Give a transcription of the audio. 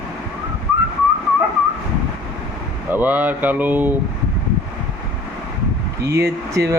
আবার কালো। কি হচ্ছে?